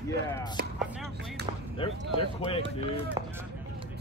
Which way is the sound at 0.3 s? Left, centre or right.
Centre.